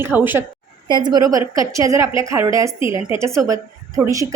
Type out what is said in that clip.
खाऊ शकता. त्याचबरोबर कच्च्या जर आपल्या खारोड्या असतील आणि त्याच्यासोबत थोडीशी.